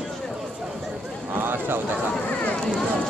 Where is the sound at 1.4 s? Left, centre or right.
Right.